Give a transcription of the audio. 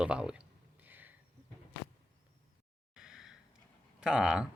Ta.